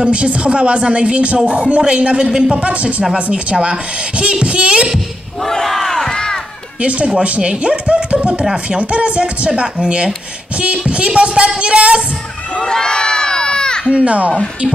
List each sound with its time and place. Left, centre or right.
0.0 s speech: right
5.4 s battle cry: centre
6.8 s speech: right
10.9 s speech: right
12.5 s crowd: centre
13.8 s speech: right